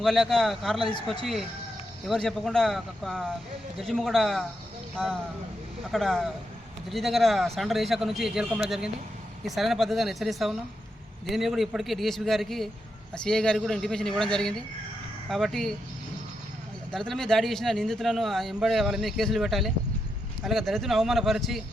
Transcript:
లేక కార్లో తీసుకొచ్చి ఎవరు చెప్పకుండా జడ్జి కూడా అక్కడ జడ్జి దగ్గర సరెండర్ చేసి అక్కడ నుంచి జైలు పంపడం జరిగింది. ఈ సరైన పద్ధతిగా హెచ్చరిస్తూ ఉన్నాం. దీని మీద కూడా ఇప్పటికీ డిఎస్పీ గారికి, సిఐ గారికి కూడా ఇంటిమేషన్ ఇవ్వడం జరిగింది. కాబట్టి దళితుల మీద దాడి చేసిన నిందితులను ఎంబడి వాళ్ళ మీద కేసులు పెట్టాలి. అలాగే దళితులను అవమానపరిచి.